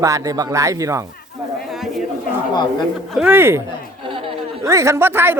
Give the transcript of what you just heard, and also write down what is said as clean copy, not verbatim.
บาทได้บักหลายพี่น้อง เฮ้ย เฮ้ย คันบ่ไทย